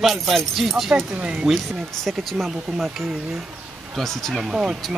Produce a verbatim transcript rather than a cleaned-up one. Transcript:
Parle, parle. Tu, tu... En fait, mais, Oui. Mais tu sais que tu m'as beaucoup manqué, bébé. Toi aussi, tu m'as manqué. Oh, tu m'as